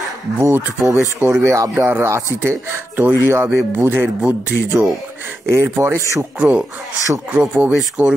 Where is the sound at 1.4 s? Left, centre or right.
Right.